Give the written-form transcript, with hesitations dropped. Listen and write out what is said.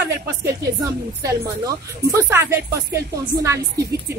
Avè l paske l te zanmi m sèlman non. M panse avè l paske l te yon jounalis ki viktim.